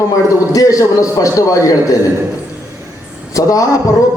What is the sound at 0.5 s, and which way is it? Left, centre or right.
A man's voice, left.